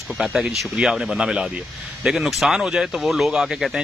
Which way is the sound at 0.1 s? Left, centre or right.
Centre.